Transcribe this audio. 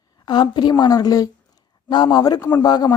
ஆம் பிரியமானவர்களே, நாம் அவருக்கு முன்பாக.